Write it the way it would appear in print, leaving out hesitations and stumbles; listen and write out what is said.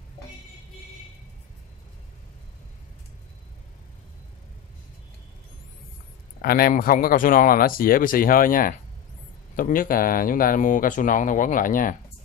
Anh em không có cao su non là nó dễ bị xì hơi nha. Tốt nhất là chúng ta mua cao su non ta quấn lại nha.